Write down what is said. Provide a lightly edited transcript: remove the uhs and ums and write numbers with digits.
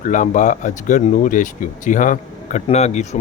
લાંબા અજગરનું રેસ્ક્યુ. જી હા, ઘટના ગીર.